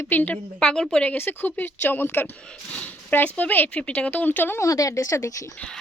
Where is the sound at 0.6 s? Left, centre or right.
Centre.